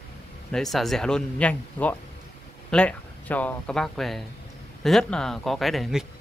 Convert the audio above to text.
Đấy, xả rẻ luôn, nhanh gọn lẹ cho các bác về. Thứ nhất là có cái để nghịch.